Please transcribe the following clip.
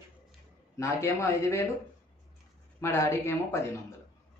నాకేమో 5,000, మా డాడీకేమో 1,500.